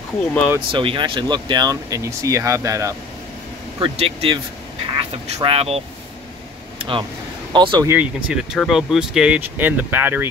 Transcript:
Cool mode, so you can actually look down and you see you have that predictive path of travel. Also here you can see the turbo boost gauge and the battery.